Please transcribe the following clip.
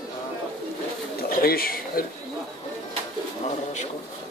تقريش حلو. مرة.